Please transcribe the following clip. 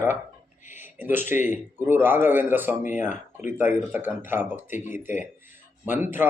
ಇಂದು ಶ್ರೀ ಗುರು ರಾಘವೇಂದ್ರ ಸ್ವಾಮಿಯ ಕುರಿತಾಗಿರ್ತಕ್ಕಂತಹ ಭಕ್ತಿಗೀತೆ ಮಂತ್ರ.